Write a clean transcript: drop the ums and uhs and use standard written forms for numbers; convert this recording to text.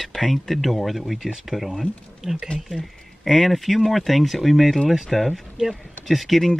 To paint the door that we just put on. Okay, yeah. And a few more things that we made a list of. Yep. Just getting